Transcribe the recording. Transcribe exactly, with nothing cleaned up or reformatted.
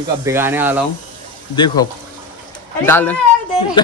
का भिगाने वाला हूँ, देखो डाल।